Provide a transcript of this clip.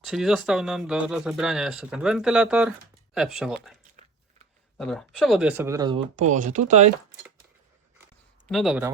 Czyli został nam do rozebrania jeszcze ten wentylator, przewody. Dobra, przewody ja sobie od razu położę tutaj. No dobra.